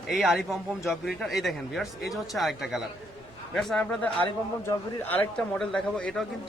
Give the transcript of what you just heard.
এই আরি পমপম জয়পুরিটা, এই দেখেন ভিউয়ার্স, এই যে হচ্ছে আরেকটা কালার। ভিউয়ার্স, আমি আপনাদের আরি পমপম জয়পুরির আরেকটা মডেল দেখাবো, এটাও কিন্তু।